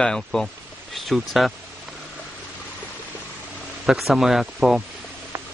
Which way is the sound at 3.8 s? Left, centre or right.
Centre.